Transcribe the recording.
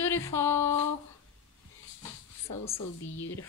Beautiful. So, so beautiful.